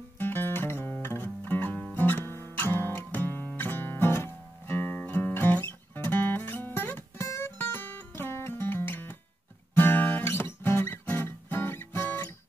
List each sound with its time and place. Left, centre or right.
0.2 s music: left
9.8 s guitar: left